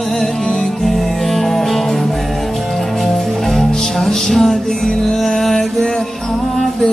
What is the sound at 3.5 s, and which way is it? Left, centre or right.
Music, centre.